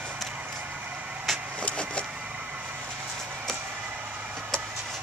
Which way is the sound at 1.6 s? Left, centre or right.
Left.